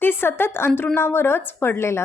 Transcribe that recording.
ती सतत अंथरुणावरच पडलेला.